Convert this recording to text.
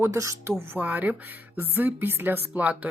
Продаж товарів з післясплатою.